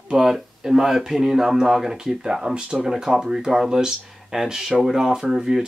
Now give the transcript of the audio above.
But in my opinion, I'm not going to keep that. I'm still going to copy regardless and show it off and review it.